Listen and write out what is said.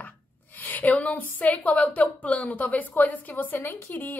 Eu não sei qual é o teu plano, talvez coisas que você nem queria.